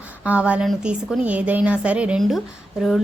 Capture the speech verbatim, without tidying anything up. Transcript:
ఆవాలను తీసుకుని ఏదైనా సరే రెండు రోళ్ళు.